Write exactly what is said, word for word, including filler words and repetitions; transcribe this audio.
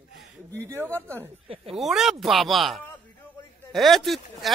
Video করতে। ওরে বাবা, এ তুই।